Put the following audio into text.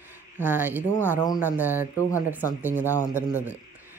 இதுவும் அரௌண்ட் அந்த 200 சம்திங் தான் வந்திருந்தது.